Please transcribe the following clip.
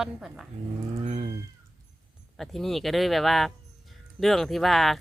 นเพิ่นว่า อืม บัดที่นี่ก็เลยแบบว่า เรื่องที่ว่า